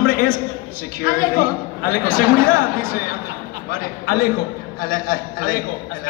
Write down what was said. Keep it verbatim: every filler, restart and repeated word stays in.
Es Security. Alejo. Alejo. Seguridad, dice What? Alejo. Ale- Ale- Alejo.